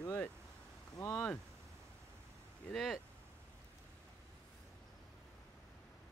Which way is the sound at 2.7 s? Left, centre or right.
Centre.